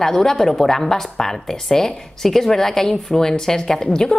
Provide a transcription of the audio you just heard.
Dura, pero por ambas partes, ¿eh? Sí que es verdad que hay influencers que hacen. Yo creo